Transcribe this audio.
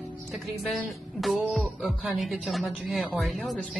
तकरीबन 2 खाने के चम्मच जो है ऑयल है और इसमें।